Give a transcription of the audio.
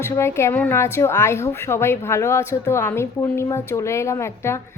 সবাই কেমন আছো? I hope সবাই ভালো আছো। তো আমি পূর্ণিমা চলে এলাম একটা।